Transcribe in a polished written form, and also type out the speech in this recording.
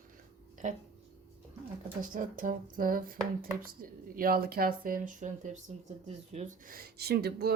Evet arkadaşlar, tavukları fırın tepsi, yağlı kaseye fırın tepsimize diziyoruz. Şimdi bu